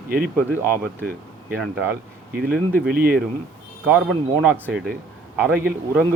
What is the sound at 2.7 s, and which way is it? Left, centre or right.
Speech, right.